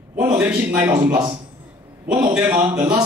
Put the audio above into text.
One of them hit 9,000 plus. One of them, the last